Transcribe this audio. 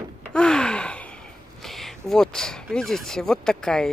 Вот, видите, вот такая.